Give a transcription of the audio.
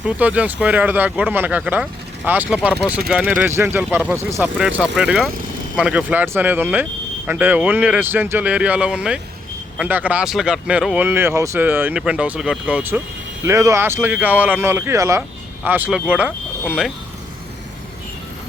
2000 square yard దాకా కూడా మనకు అక్కడ హాస్టల్ పర్పస్ కానీ రెసిడెన్షియల్ పర్పస్కి సపరేట్ సపరేట్గా మనకి ఫ్లాట్స్ అనేది ఉన్నాయి. అంటే ఓన్లీ రెసిడెన్షియల్ ఏరియాలో ఉన్నాయి. అంటే అక్కడ హాస్టల్ కట్టలేరు, only house, independent హౌస్లు కట్టుకోవచ్చు. లేదు హాస్టల్కి కావాలన్న వాళ్ళకి అలా హాస్టల్కి కూడా ఉన్నాయి.